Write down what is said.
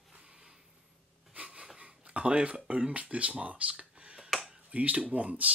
I have owned this mask. I used it once.